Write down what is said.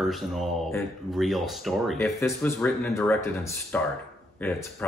Personal, real story. If this was written and directed and starred, it's